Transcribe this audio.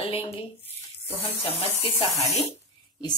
लेंगे। तो हम चम्मच के सहारे इस।